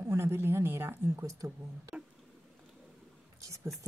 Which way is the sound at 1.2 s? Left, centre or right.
Right.